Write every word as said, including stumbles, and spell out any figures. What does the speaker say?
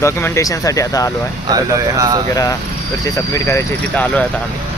डॉक्युमेंटेशनसाठी आता आलो आहे. आलोय, हा. वगैरे थोडेसे सबमिट करायचे, तिथं आलो आहे आता आम्ही.